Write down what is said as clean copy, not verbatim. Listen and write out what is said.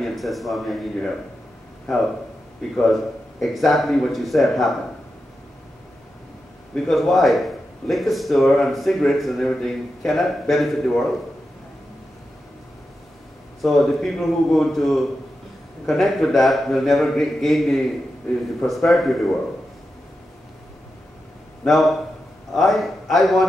And says, "Swami, I need your help. Help, because exactly what you said happened." Because why? Liquor store and cigarettes and everything cannot benefit the world. So the people who go to connect with that will never gain the prosperity of the world. Now, I want